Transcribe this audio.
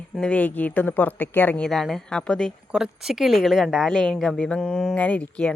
ഇന്ന് വൈകിട്ടൊന്ന് പുറത്തേക്ക് ഇറങ്ങിയതാണ്. അപ്പോൾ ഇത് കുറച്ച് കിളികൾ കണ്ട ആ ലൈൻ കമ്പി ഇങ്ങനെ ഇരിക്കുകയാണ്.